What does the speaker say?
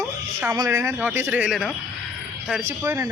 సామాన్లు కానీ కాబట్టి వేయలేను, తడిచిపోయానండి.